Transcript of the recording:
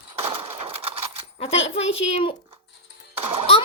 Na telefonie się jemu. O.